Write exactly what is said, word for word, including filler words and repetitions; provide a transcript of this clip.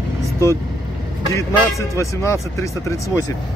сто девятнадцать, восемнадцать, триста тридцать восемь.